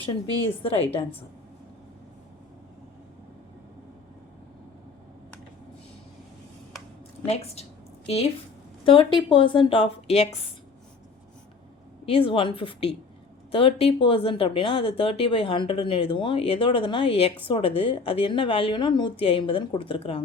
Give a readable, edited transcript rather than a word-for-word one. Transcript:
Option B is the right answer. Next, if 30% of X is 150, 30% அப்படின்னா அது 30/100ன்னு எழுதுவோம். எதோடதுன்னா எக்ஸோடது. அது என்ன வேல்யூனா 150ன்னு கொடுத்துருக்குறாங்க.